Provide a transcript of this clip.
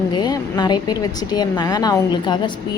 நிறைய பேர் வச்சுட்டே இருந்தாங்க. நான் அவங்களுக்காக.